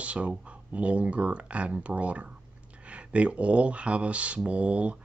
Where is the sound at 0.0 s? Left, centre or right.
Right.